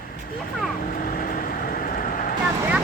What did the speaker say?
นี่ค่ะ จบแล้ว